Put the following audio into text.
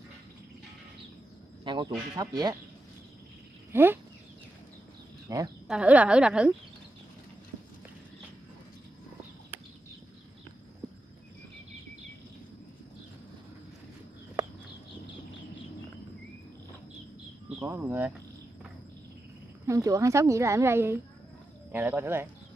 Hai con chuột sóc gì á. Ê? Nè. Đào thử, đào thử, đào thử. Không có mọi người. Hang chuột hang sóc gì làm ở đây đi. Nè lại coi thử coi.